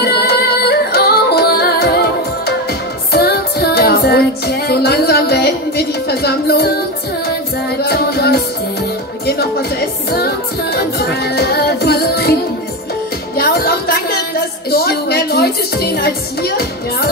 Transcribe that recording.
Ja, und so langsam beenden wir die Versammlung. Oder wir gehen noch was essen. Was trinken. Ja, und auch danke, dass dort mehr Leute stehen als hier. Ja.